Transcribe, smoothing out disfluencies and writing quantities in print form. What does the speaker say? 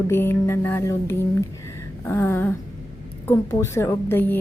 Din, nanalo din Composer of the Year.